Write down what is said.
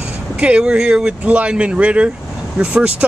Okay, we're here with lineman Ridder. Your first